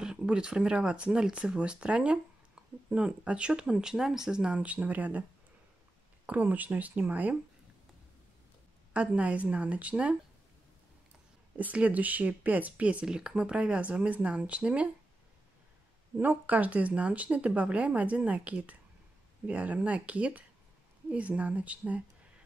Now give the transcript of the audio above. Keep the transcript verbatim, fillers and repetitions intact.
Будет формироваться на лицевой стороне, но отсчет мы начинаем с изнаночного ряда. Кромочную снимаем. Одна изнаночная. Следующие пять петелек мы провязываем изнаночными, но к каждой изнаночной добавляем один накид. Вяжем накид, изнаночная.